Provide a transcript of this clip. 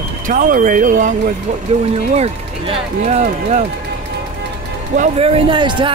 tolerate along with doing your work. Yeah. Yeah. Well, very nice.